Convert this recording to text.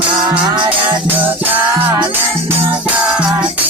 మారదుగా నన్ను.